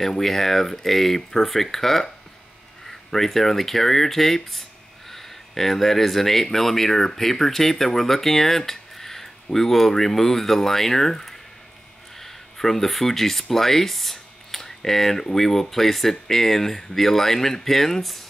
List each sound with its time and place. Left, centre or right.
0.0 s speech: centre